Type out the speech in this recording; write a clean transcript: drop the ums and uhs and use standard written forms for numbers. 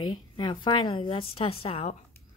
Now finally, let's test out.